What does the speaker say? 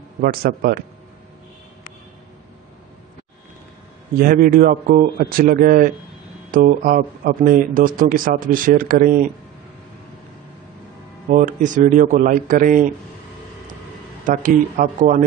WhatsApp पर। यह video आपको अच्छी लगे तो आप अपने दोस्तों के साथ भी शेयर करें और इस वीडियो को लाइक करें ताकि आपको आने।